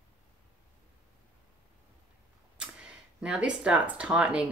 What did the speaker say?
Now this starts tightening